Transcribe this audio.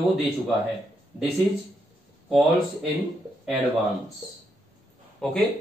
वो दे चुका है। This is calls in advance. Okay.